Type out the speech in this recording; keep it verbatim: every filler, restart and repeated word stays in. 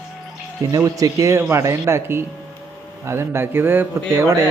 പിന്നെ ഉച്ചയ്ക്ക് വടയുണ്ടാക്കി. അതുണ്ടാക്കിയത് പ്രത്യേക വട.